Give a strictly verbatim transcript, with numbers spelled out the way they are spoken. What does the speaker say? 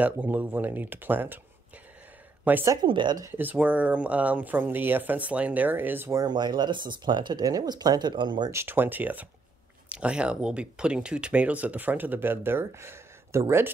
That will move when I need to plant. My second bed is where, um, from the fence line there, is where my lettuce is planted, and it was planted on March twentieth. I have will be putting two tomatoes at the front of the bed there. The red